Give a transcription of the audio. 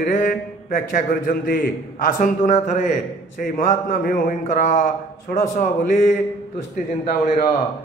ବ୍ୟାଖ୍ୟା କରିଛନ୍ତି। ଆସନ୍ତୁ ନା ଥରେ ସେଇ ମହାତ୍ମା ଭୀମ ଭୋଇଙ୍କର ଷୋଡ଼ଶ ବୋଲି ତୁଷ୍ଟି ଚିନ୍ତାମଣିର।